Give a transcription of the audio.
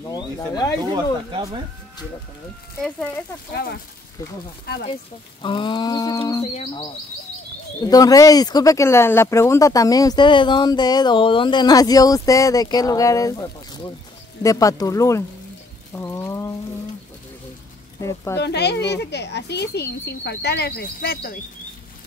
No, y se mantuvo hasta acá, ¿ves? Esa cosa. ¿Qué cosa? Esto. Oh. No sé cómo se llama. Don Reyes, disculpe que la pregunta también, ¿usted de dónde es o dónde nació usted? ¿De qué lugar es? De Patulul. De Patulul. Oh. De Patulul. Don Reyes dice que así sin faltar el respeto, dice.